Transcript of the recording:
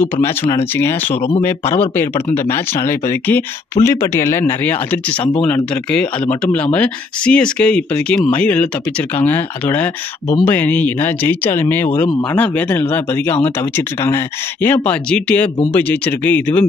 Super match ஒன்று நடந்துச்சுங்க. So ரொம்பவுமே பரபரப்பை ஏற்படுத்தும் இந்த மேட்ச்னால இப்போதைக்கு புள்ளிப்பட்டியலில் நிறைய அதிர்ச்சி சம்பவங்கள் நடந்திருக்கு. அது மட்டும் இல்லாமல் சிஎஸ்கே இப்போதைக்கு மயிரில் தப்பிச்சிருக்காங்க. அதோட மும்பை அணி என்ன ஜெயிச்சாலுமே ஒரு மன வேதனையில் தான் இப்போதைக்கு அவங்க தவிச்சிட்டு இருக்காங்க. ஏன்ப்பா ஜிடிஏ மும்பை ஜெயிச்சிருக்கு, இதுவே.